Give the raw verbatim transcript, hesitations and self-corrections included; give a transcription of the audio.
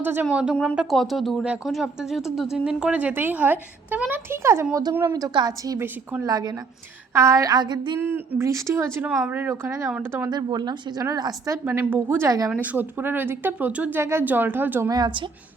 যে মধ্যমগ্রামটা কত দূর, এখন সপ্তাহে যেহেতু দু তিন দিন করে যেতেই হয়, তাই মানে ঠিক আছে মধ্যমগ্রামই তো কাছেই, বেশিক্ষণ লাগে না। আর আগের দিন বৃষ্টি হয়েছিল মামাবাড়ির ওখানে, যেমনটা তোমাদের বললাম, সেজন্য রাস্তায় মানে বহু জায়গায়, মানে সোদপুরের ওই দিকটা প্রচুর জায়গায় জল টল জমে আছে।